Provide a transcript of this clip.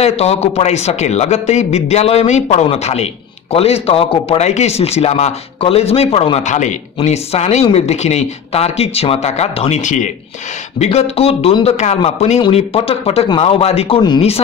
तहको पढाइ सके लगत्तै विद्यालयमै पढाउन थाले। कलेज तहको पढाइकै सिलसिलामा कलेजमै पढाउन थाले। उनी सानै उमेरदेखि नै तार्किक क्षमताका धनी थिए। विगतको द्वन्द्वकालमा पनि उनी पटक पटक माओवादीको निशाना।